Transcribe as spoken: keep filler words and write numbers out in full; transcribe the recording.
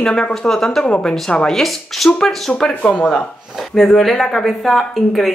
No me ha costado tanto como pensaba y es súper, súper cómoda. Me duele la cabeza increíble.